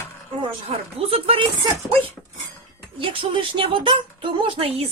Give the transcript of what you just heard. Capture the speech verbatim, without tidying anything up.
Наш гарбуз отварився. Ой! Якщо лишня вода, то можна її.